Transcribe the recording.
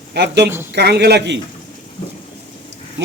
একদম কান গেলা কি।